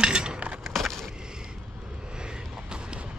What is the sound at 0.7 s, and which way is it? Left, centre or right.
Skateboard, centre.